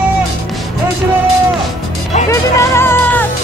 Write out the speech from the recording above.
퇴진하라! 퇴진하라!